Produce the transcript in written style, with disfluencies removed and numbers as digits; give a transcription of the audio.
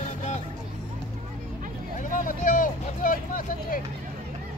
Ahí nomás, Mateo, Mateo, ahí nomás, Sánchez.